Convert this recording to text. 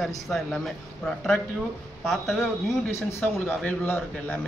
சாரீஸ் தான் எல்லாமே. ஒரு அட்ராக்டிவ் பார்த்தாவே நியூ டிசைன்ஸ் தான் உங்களுக்கு அவைலபிளாக இருக்குது எல்லாமே.